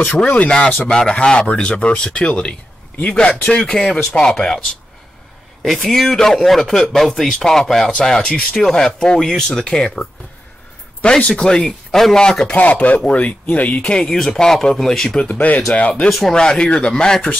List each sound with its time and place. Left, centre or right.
0.1 s speech: left
0.5 s speech: centre
5.8 s speech: centre
8.5 s speech: centre
11.1 s speech: centre
12.5 s speech: left
14.1 s speech: centre
15.2 s speech: left
16.1 s speech: centre